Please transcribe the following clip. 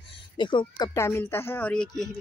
देखो कब टाइम मिलता है। और एक ये।